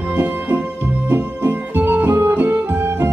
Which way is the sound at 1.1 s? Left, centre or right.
Right.